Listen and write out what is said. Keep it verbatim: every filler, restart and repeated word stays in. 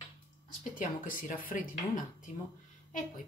Aspettiamo che si raffreddino un attimo e poi